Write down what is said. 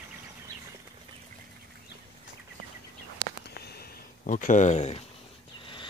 Okay.